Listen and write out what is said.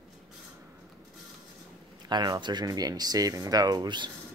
I don't know if there's going to be any saving those.